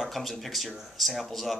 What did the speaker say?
Comes and picks your samples up.